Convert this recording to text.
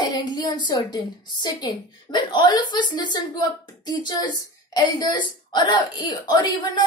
Inherently uncertain. Second, when all of us listen to our teachers, elders, or even